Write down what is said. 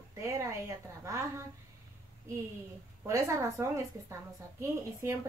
Ella trabaja y por esa razón es que estamos aquí y siempre.